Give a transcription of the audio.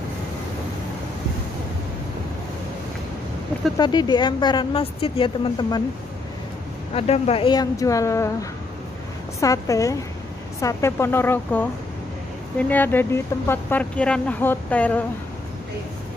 Itu tadi di emperan masjid ya teman-teman. Ada mbak yang jual sate, sate Ponorogo. Ini ada di tempat parkiran hotel.